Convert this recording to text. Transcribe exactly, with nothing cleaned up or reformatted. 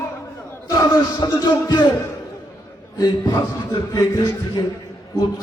তাদের সাথে যোগ দিয়ে এই ফাঁসিদেরকে এই দেশ থেকে।